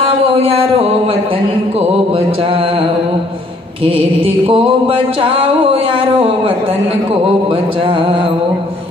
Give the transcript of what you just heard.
यारो वतन को बचाओ, खेती को बचाओ यारो वतन को बचाओ.